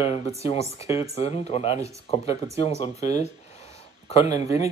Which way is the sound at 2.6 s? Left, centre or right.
Left.